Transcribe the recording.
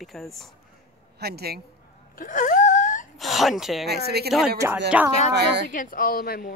Because... Hunting. Hunting. All right, so we can head over to the campfire. That's against all of my morals.